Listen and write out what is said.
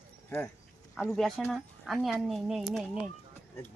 হ্যাঁ। আলু বেসে না, আর নেই, আর নেই, নেই, নেই, নেই।